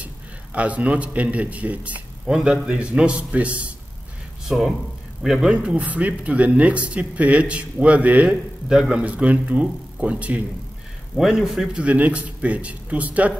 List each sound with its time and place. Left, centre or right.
0.0 s a man's voice: centre
4.5 s a man's voice: centre
11.1 s a man's voice: centre